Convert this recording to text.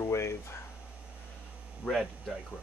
Wave red dichrome.